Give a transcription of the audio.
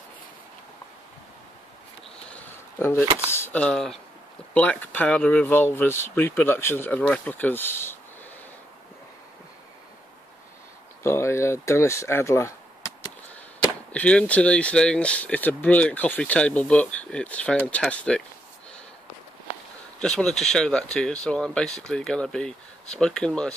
And it's Black Powder Revolvers, Reproductions and Replicas by Dennis Adler. If you're into these things, it's a brilliant coffee table book. It's fantastic. Just wanted to show that to you, so I'm basically going to be smoking my